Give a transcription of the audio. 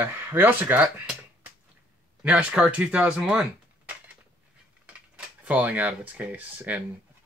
We also got NASCAR 2001 falling out of its case and